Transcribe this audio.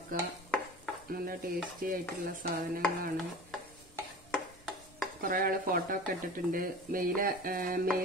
നല്ല ടേസ്റ്റി ആയിട്ടുള്ള സാധനങ്ങളാണ്. കുറേ ആൾ ഫോട്ടോ ഒക്കെ ഇട്ടിട്ടുണ്ട്. മെയിൽ.